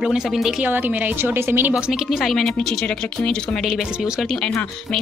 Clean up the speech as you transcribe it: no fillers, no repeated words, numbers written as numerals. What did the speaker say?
लोगों ने सभी ने देख लिया होगा कि मेरा एक छोटे से मिनी बॉक्स में कितनी सारी मैंने अपनी चीज़ें रख रखी हुई हैं जिसको मैं डेली बेसिस पे यूज़ करती हूँ। एंड हाँ, मैं।